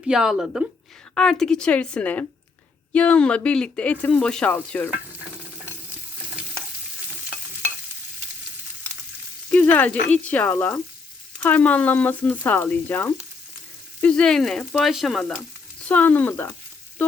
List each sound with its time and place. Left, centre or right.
0.1 s a woman's voice: centre
1.1 s a woman's voice: centre
9.5 s speech: left
14.1 s a woman's voice: centre
14.7 s frying: centre
15.9 s speech: left